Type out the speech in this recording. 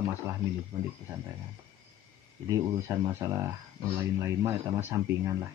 Masalah manajemen di pesantren. Jadi urusan masalah nu lain-lain mah eta mah sampingan lah.